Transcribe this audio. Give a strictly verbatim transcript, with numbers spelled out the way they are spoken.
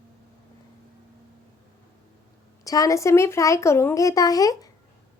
छान असे मी फ्राय करून घेत आहे.